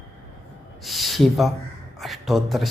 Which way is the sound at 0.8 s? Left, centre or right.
Centre.